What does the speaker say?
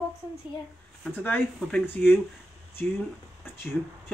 Unboxings here. And today we're bringing to you July.